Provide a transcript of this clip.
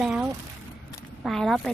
แล้ว ไปแล้วไป